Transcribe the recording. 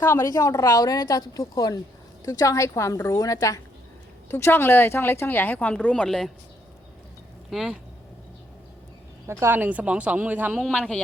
เข้ามาที่ช่องเราด้วยนะจ๊ะทุกๆคน ทุกช่องให้ความรู้นะจ๊ะ ทุกช่องเลยช่องเล็กช่องใหญ่ให้ความรู้หมดเลย นะ แล้วก็หนึ่งสมองสองมือทำมุ่งมั่นขยัน